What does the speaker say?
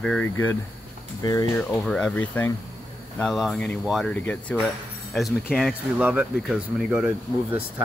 Very good barrier over everything, not allowing any water to get to it. As mechanics, we love it because when you go to move this